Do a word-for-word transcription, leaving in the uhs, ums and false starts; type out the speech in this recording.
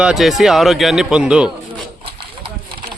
చేసి ఆరోగ్యాన్ని పొందు.